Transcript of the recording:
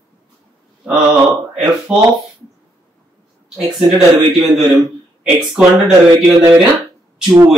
F of എക്സിന്റെ derivative എന്ത് വരും? എക്സ് സ്ക്വയറിന്റെ ഡെറിവേറ്റീവ് എന്താ വരിക? 2.